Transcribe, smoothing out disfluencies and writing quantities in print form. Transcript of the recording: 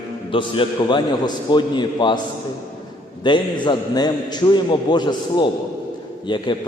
До святкування Господньої Пасхи день за днем чуємо Боже Слово, яке